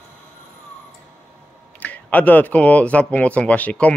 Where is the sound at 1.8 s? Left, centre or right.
Left.